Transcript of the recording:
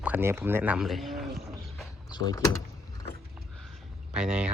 คันนี้ผมแนะนำเลย สวยจริง ภายใน